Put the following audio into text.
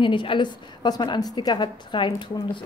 Hier nicht alles, was man an Sticker hat, reintun. Das